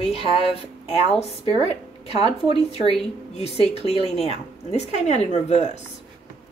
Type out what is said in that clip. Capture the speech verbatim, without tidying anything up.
We have Owl Spirit, card forty-three, You See Clearly Now. And this came out in reverse.